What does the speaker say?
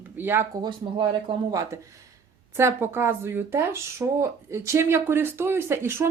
Я когось могла рекламувати. Це показую те, що чим я користуюся і що.